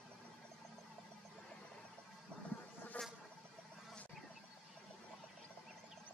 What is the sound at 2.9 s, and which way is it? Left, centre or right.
Insect, left.